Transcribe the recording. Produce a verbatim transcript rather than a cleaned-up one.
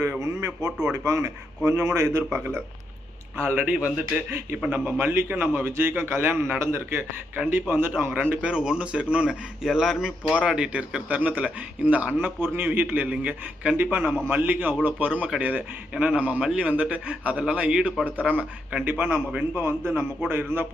உண்மையை போட்டு உடைப்பாங்கன்னு கொஞ்சம் கூட எதிர்பார்க்கல. ஆல்ரெடி வந்துட்டு இப்போ நம்ம மல்லிக்கும் நம்ம விஜய்க்கும் கல்யாணம் நடந்திருக்கு. கண்டிப்பாக வந்துட்டு அவங்க ரெண்டு பேரும் ஒன்று சேர்க்கணும்னு எல்லாருமே போராடிட்டு இருக்கிற தருணத்தில் இந்த அன்னபூர்ணி வீட்டில் இல்லைங்க. கண்டிப்பாக நம்ம மல்லிக்கும் அவ்வளோ பொறுமை கிடையாது. ஏன்னா நம்ம மல்லி வந்துட்டு அதிலெல்லாம் ஈடுபடுத்துறாம கண்டிப்பாக நம்ம வெண்பா வந்து நம்ம கூட இருந்தால்.